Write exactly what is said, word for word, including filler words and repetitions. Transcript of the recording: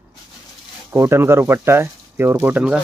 Cotton का दुपट्टा है, pure cotton का।